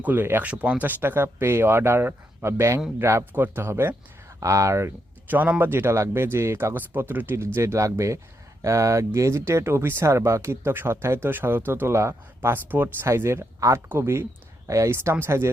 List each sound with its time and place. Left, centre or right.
0.0 s speech: right
3.3 s speech: right
4.4 s speech: right
5.3 s speech: right
6.7 s speech: right
13.1 s speech: right
13.6 s speech: right